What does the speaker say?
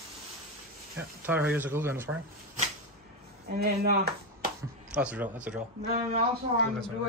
Yeah, taught her how to use a glue gun this morning. And then, Oh, that's a drill. That's a drill. And also I'm doing.